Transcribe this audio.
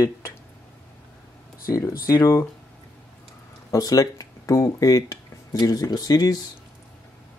800. Now select 2800 series.